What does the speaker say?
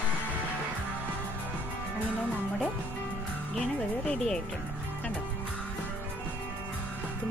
അങ്ങനെ നമ്മുടെ ഗണപതി റെഡി ആയിട്ടുണ്ട് കണ്ടോ.